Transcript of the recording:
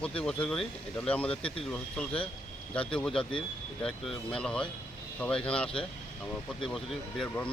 প্রতি বছর করি, এটা হলো আমাদের 33 বছর চলছে। জাতীয় উপজাতির এটা একটা মেলা হয়, সবাই এখানে আসে। আমরা প্রতি বছরই বিরাট বড়।